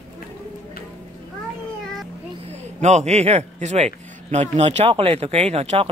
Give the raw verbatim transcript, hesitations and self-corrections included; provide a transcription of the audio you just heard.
No, here, here, this way. No, no chocolate, okay? No chocolate.